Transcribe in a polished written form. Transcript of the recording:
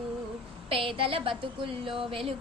పేదల బతుకుల్లో వెలుగు.